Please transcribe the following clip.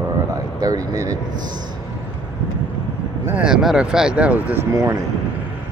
Like 30 minutes. Man, matter of fact, that was this morning.